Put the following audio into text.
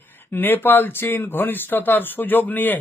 নেপাল চীন ঘনিষ্ঠতার সুযোগ নিয়ে।